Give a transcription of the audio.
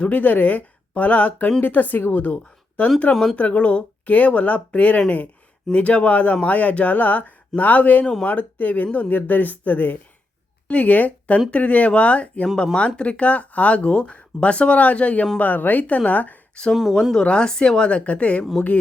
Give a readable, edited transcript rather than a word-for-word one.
ದುಡಿದರೆ ಫಲ ಖಂಡಿತ ಸಿಗುವುದು. ತಂತ್ರ ಮಂತ್ರಗಳು ಕೇವಲ ಪ್ರೇರಣೆ. ನಿಜವಾದ ಮಾಯಾಜಾಲ ನಾವೇನು ಮಾಡುತ್ತೇವೆಂದು ನಿರ್ಧರಿಸುತ್ತದೆ. ಇಲ್ಲಿಗೆ ತಂತ್ರಿದೇವ ಎಂಬ ಮಾಂತ್ರಿಕ ಹಾಗೂ ಬಸವರಾಜ ಎಂಬ ರೈತನ ಒಂದು ರಹಸ್ಯವಾದ ಕತೆ ಮುಗಿಯಿತು.